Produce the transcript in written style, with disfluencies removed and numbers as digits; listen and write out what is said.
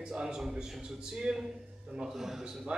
An, so ein bisschen zu ziehen, dann macht er noch ein bisschen weiter.